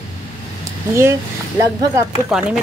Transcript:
ये लगभग आपको पानी में।